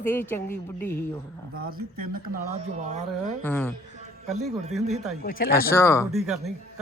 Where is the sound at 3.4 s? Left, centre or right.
Centre.